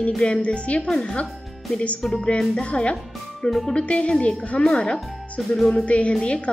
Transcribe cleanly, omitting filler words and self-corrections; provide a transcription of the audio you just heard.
Gram 250ක්, මිරිස් කුඩු gram 10ක්, ලුණු කුඩු තේ හැඳි එකහමාරක්, සුදු ලුණු තේ හැඳි.